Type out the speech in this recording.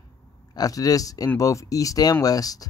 After this, in both East and West.